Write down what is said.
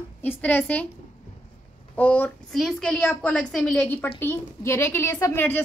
इस तरह से। और स्लीव्स के लिए आपको अलग से मिलेगी पट्टी, घेरे के लिए सब में एडजस्ट।